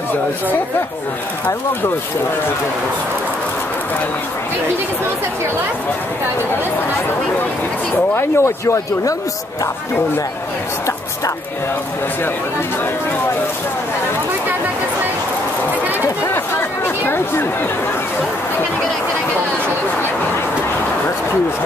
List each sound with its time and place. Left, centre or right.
8.1 s speech: left
16.8 s speech: left